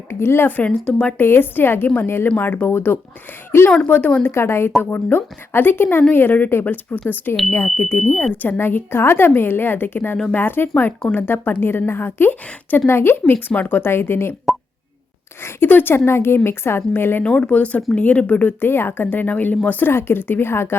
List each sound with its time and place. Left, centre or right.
0.1 s speech: left; by 1.1 s centre
1.2 s speech: left
8.0 s speech: left
13.3 s speech: left
15.4 s speech: left
17.2 s speech: centre
19.9 s speech: left